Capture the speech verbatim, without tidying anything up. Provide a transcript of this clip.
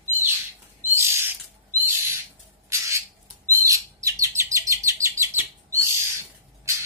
(no speech)